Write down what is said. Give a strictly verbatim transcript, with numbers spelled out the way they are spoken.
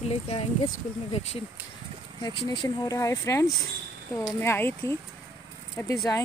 लेके आएंगे। स्कूल में वैक्सीन वैक्सीनेशन हो रहा है फ्रेंड्स, तो मैं आई थी, अभी जाएंगे।